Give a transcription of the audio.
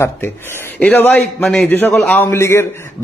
স্বার্থে। এটা ভাই মানে যে সকল আওয়ামী লীগের।